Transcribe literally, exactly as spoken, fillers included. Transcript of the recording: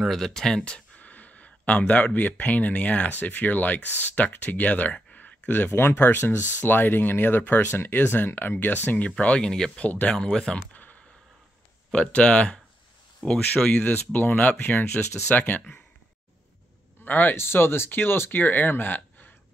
Of the tent. Um, that would be a pain in the ass if you're like stuck together. Because if one person's sliding and the other person isn't, I'm guessing you're probably gonna get pulled down with them. But uh, we'll show you this blown up here in just a second. All right, so this Kilos Gear air mat.